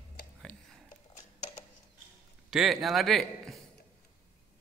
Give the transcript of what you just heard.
Dek, nyala, Dek.